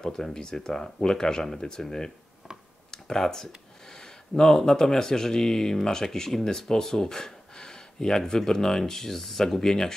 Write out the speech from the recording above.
potem wizyta u lekarza medycyny pracy. No, natomiast jeżeli masz jakiś inny sposób, jak wybrnąć z zagubienia.